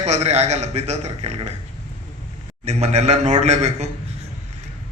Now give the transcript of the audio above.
ಹೋದ್ರೆ ಆಗಲ್ಲ, ಬಿದ್ದೋತಾರೆ ಕೆಳಗಡೆ. ನಿಮ್ಮನ್ನೆಲ್ಲ ನೋಡಲೇಬೇಕು.